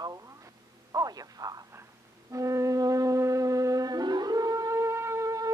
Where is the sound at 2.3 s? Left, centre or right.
Right.